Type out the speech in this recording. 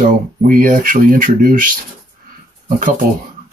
So we actually introduced a couple